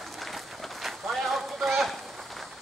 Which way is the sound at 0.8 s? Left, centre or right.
Centre.